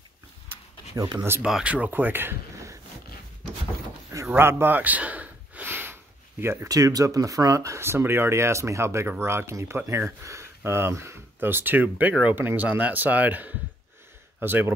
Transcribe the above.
You open this box real quick. There's a rod box. You got your tubes up in the front. Somebody already asked me how big of a rod can you put in here. Those two bigger openings on that side, I was able to